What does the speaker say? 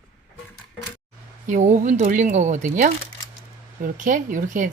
이 5분 돌린 거거든요. 이렇게.